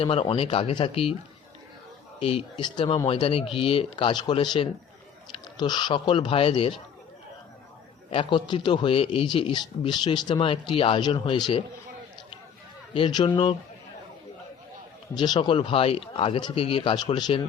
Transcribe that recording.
ইজতেমার অনেক আগে থাকি এই ইজতেমা ময়দানে গিয়ে কাজ করেছেন। তো সকল ভাইদের একত্রিত হয়ে এই যে বিশ্ব ইজতেমা একটি আয়োজন হয়েছে, এর জন্য যে সকল ভাই আগে থেকে গিয়ে কাজ করেছেন।